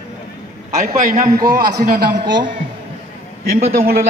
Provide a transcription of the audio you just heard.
Aipé ainamko, asin onamko, himpé to ngolu.